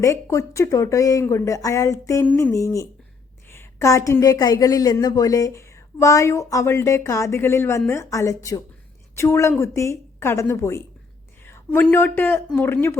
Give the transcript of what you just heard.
കൊച്ചു ടോട്ടോയെയും കൊണ്ട് അയാൾ തെന്നി നീങ്ങി. കാറ്റിന്റെ കൈകളിൽ എന്ന പോലെ വായു അവളുടെ കാതുകളിൽ വന്ന് അലച്ചു. ചൂളം കുത്തി കടന്നുപോയി. മുന്നോട്ട് മുറിഞ്ഞു.